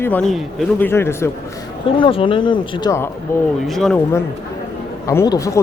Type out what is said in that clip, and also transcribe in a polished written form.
많이 renovation이 됐어요. 코로나 전에는 진짜 뭐 이 시간에 오면 아무것도 없었거든요.